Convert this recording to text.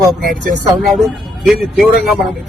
నాయుడు చేస్తా ఉన్నాడు. దీన్ని తీవ్రంగా మనం.